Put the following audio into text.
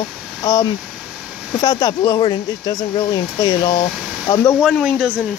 Without that blower, it doesn't really inflate at all. The one wing doesn't.